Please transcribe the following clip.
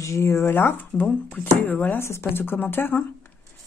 Voilà. Bon, écoutez, voilà, ça se passe de commentaires. Hein.